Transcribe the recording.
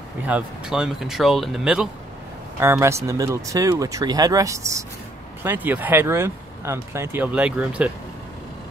We have climate control in the middle, armrest in the middle too with three headrests, plenty of headroom and plenty of legroom too.